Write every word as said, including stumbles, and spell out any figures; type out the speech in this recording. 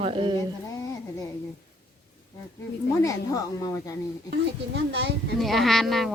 ว่าเออ ทะเลทะเลอยู่ มอแหนนท้องมาว่าจากนี่ให้กินน้ำได้ นี่อาหารนาง